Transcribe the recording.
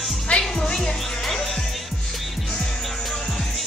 Are you moving your hand?